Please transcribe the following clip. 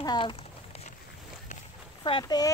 Have Frappe.